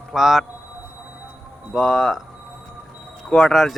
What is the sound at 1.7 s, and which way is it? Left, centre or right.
Speech, centre.